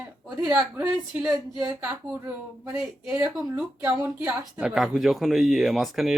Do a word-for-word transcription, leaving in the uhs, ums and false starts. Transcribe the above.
অধীর আগ্রহী ছিলেন যে কাকুর মানে এরকম লুক কেমন কি আসতে পারে। কাকু যখন ওই মাঝখানে।